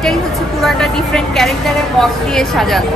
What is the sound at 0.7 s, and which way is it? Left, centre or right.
A woman's voice, centre.